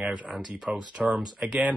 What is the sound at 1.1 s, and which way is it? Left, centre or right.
Speech, right.